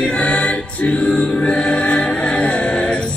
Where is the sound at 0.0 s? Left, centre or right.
Left.